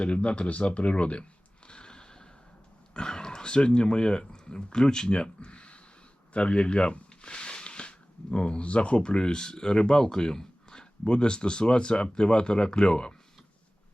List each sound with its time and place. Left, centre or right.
0.0 s speech: left
1.6 s a sound: left
2.9 s speech: left